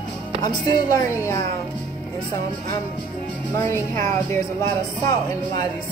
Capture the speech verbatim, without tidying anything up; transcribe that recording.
I'm still learning, y'all. And so I'm, I'm learning how there's a lot of salt in a lot of these.